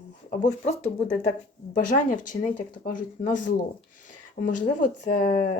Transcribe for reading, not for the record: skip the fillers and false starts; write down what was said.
Або ж просто буде так бажання вчинити, як то кажуть, на зло. Можливо, це.